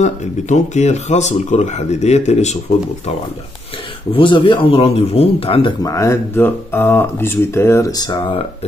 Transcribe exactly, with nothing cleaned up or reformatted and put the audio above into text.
ال pétanque هي الخاص بالكرة الحديدية، tennis و football طبعا لا. Vous avez un rendez-vous، انت عندك ميعاد à dix-huit heures، الساعة.